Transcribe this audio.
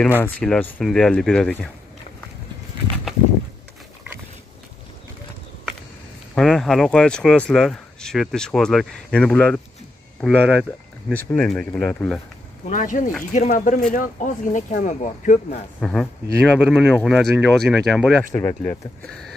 Germanskiylar sutini deyarli beradi ekan. Mana aloqaga chiqaverasizlar, shved ishqibozlar. Endi bular pullari necha puldan endi bular pullar? Xunajin 21 million ozgina kami bor, ko'p emas. 21 million xunajinga ozgina kam bor, yopishtirib aytilyapti.